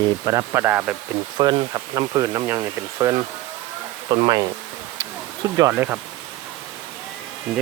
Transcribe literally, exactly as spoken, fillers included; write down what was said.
ประดับประดาแบบเป็นเฟิร์นครับน้ำพื้นน้ำหยังนี่เป็นเฟิร์น ต้นไม้ สุดยอดเลยครับ